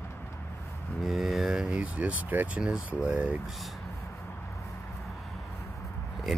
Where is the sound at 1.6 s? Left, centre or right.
Centre.